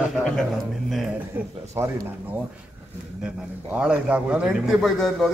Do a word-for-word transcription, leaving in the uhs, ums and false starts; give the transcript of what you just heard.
ನಿನ್ನೆ ಸಾರಿ, ನಾನು ನಿನ್ನೆ ನನಗೆ ಭಾಳ ಇದಾಗೋಯ್ತು. ನನ್ನ ಹೆಂಡತಿ ಬೈದ.